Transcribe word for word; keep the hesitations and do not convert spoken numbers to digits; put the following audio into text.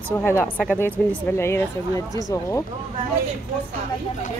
هذا sac à dos بالنسبة للعيالات عندنا عشرة اورو.